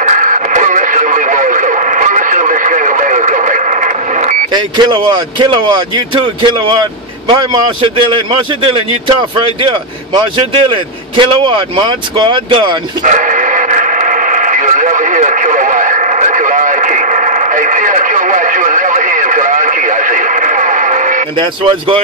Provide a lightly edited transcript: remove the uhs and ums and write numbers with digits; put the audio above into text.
Where the rest of them big boys go? Where the rest of them big skanker bangers go back? Hey, Kilowatt, Kilowatt, you too, Kilowatt. Bye, Marsha Dillon. Marsha Dillon, you tough right there. Marsha Dillon, Kilowatt, Mod Squad gone. You'll never hear a Kilowatt until Iron Key. Hey, tell Kilowatt you'll never hear him till Iron Key, I see it. And that's what's going